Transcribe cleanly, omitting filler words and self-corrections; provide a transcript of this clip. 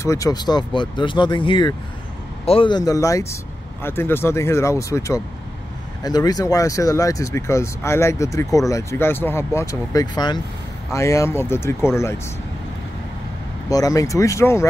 Switch up stuff, but there's nothing here other than the lights. I think there's nothing here that I will switch up. And the reason why I say the lights is because I like the three-quarter lights. You guys know how much of a big fan I am of the three-quarter lights. But I mean, to each their own, right?